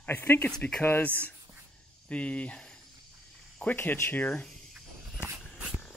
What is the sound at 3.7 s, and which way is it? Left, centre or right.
Speech, left.